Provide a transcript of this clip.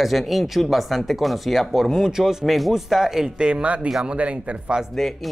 InShot, bastante conocida por muchos. Me gusta el tema, digamos, de la interfaz de